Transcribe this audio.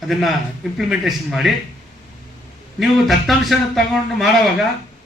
ಅದನ್ನು ಇಂಪ್ಲಿಮೆಂಟೇಷನ್ ಮಾಡಿ. ನೀವು ದತ್ತಾಂಶನ ತಗೊಂಡು ಮಾಡುವಾಗ.